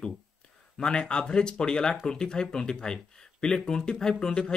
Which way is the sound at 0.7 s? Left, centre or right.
Left.